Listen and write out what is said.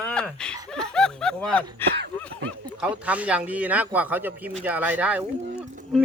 เพราะว่าเขาทำอย่างดีนะ กว่าเขาจะพิมพ์จะอะไรได้อู้